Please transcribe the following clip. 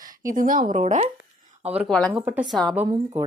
இதுதான் அவருக்கு வழங்கப்பட்ட சாபமும் கூட.